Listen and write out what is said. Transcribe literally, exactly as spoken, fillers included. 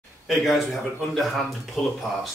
Hey guys, we have an underhand puller pass.